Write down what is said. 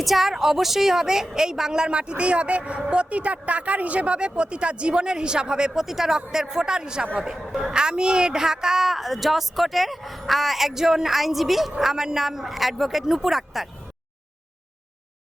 বিচার অবশ্যই হবে, এই বাংলার মাটিতেই হবে। প্রতিটা টাকার হিসেব হবে, প্রতিটা জীবনের হিসাব হবে, প্রতিটা রক্তের ফোঁটার হিসাব হবে। আমি ঢাকা জজ কোর্টের একজন আইনজীবী, আমার নাম অ্যাডভোকেট নূপুর আক্তার।